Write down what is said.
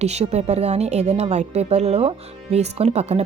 Tissue paper కానీ ఏదైనా white పేపర్లో వేసుకొని పక్కన.